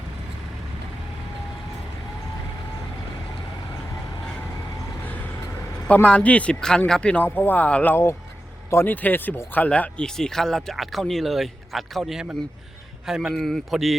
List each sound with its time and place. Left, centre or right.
5.9 s speech: left
6.6 s speech: centre
7.3 s speech: left
9.6 s speech: centre
10.1 s speech: centre
13.3 s speech: centre